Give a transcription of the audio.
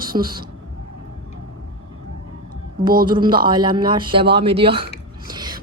Musunuz? Bodrum'da alemler devam ediyor.